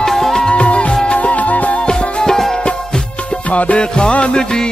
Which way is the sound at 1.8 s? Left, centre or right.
Centre.